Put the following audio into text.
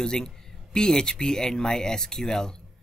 Using PHP and MySQL.